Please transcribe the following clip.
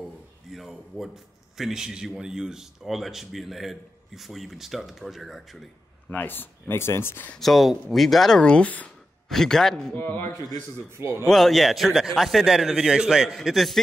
You know, what finishes you want to use, all that should be in the head before you even start the project, actually. Nice. Makes sense. So we've got a roof. We got... Well, actually, this is a floor. Well, yeah, true. I said that in the video. Explain. It's a